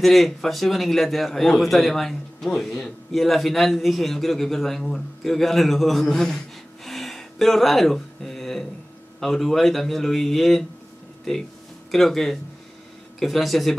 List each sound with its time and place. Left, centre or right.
0.0 s a man's voice: centre